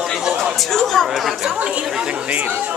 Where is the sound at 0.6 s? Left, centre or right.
Centre.